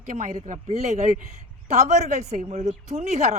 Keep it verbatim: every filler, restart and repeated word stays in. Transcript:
இருக்கிற பிள்ளைகள் தவறுகள் செய்யும் பொழுது துணிகர.